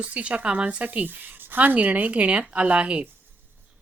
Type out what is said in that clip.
दुरुस्तीच्या कामांसाठी हा निर्णय घेण्यात आला आहे.